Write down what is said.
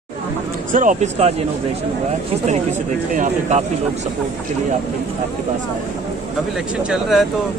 Sir, office का आज inauguration हुआ है, किस तरीके से देखते हैं? यहाँ पे काफ़ी लोग सपोर्ट के लिए आपके पास आए हैं। अभी इलेक्शन चल रहा है तो।